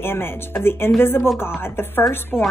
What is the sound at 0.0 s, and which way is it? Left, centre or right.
A woman's voice, left.